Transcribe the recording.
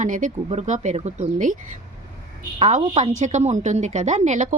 అనేది గుబురుగా పెరుగుతుంది. ఆవు పంచకం ఉంటుంది కదా, నెలకు.